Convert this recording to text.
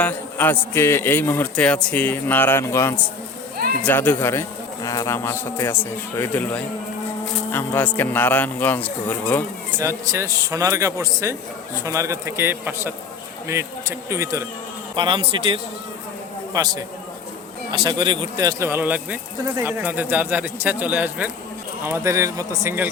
আজকে এই মুহূর্তে আছি নারায়ণগঞ্জ জাদুঘরে, আর আমার সাথে আছে শহীদুল ভাই। আমরা আজকে নারায়ণগঞ্জ ঘুরবো। এটা হচ্ছে সোনারগাঁ পড়ছে, সোনারগাঁ থেকে 5-7 মিনিট একটু ভিতরে, পানাম সিটির পাশে। আশা করি ঘুরতে আসলে ভালো লাগবে। আপনাদের যার যার ইচ্ছা চলে আসবেন। আমাদের এর মতো সিঙ্গেল।